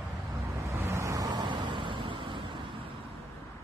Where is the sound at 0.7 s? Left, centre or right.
Right.